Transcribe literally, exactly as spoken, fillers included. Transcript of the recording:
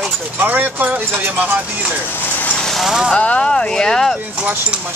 Mareko is a Yamaha dealer. Oh, yeah. Engines, washing machine.